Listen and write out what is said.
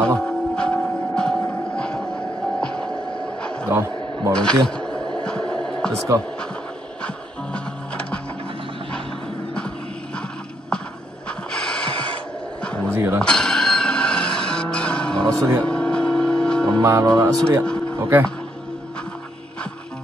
Rồi. Rồi, bỏ đầu tiên. Let's go. Không có gì ở đây. Nó đã xuất hiện. Con ma nó đã xuất hiện. Ok.